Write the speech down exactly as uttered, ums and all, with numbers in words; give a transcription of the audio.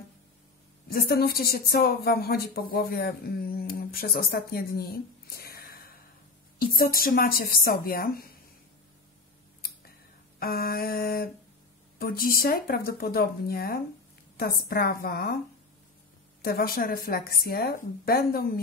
Zastanówcie się, co Wam chodzi po głowie przez ostatnie dni i co trzymacie w sobie. Bo dzisiaj prawdopodobnie ta sprawa, te Wasze refleksje będą